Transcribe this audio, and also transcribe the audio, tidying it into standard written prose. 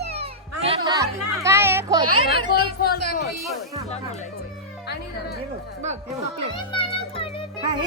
काय आहे? खोल. खोल खोल खोल. आणि बघ. हा.